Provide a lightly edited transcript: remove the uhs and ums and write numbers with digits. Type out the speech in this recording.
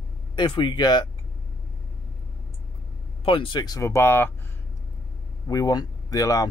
If we get 0.6 of a bar, we want the alarm.